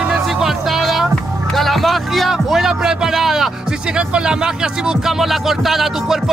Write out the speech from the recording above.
Dime si coartada de la magia o era preparada. Si sigues con la magia, si buscamos la cortada, tu cuerpo.